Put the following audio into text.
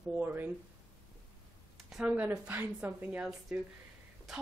Boring. So I'm gonna find something else to talk.